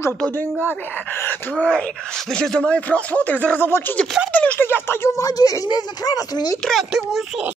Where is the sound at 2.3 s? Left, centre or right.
Centre.